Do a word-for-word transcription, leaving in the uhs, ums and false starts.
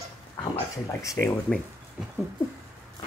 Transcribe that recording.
How much they like staying with me.